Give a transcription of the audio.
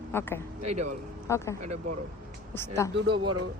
ওকে। এইটা ভালো। ওকে। এটা বড়। উস্তা। এটা দুটো বড়।